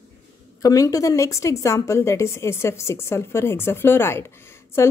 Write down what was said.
Coming to the next example, that is SF6, sulfur hexafluoride.